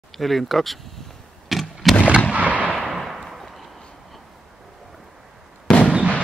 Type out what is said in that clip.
42.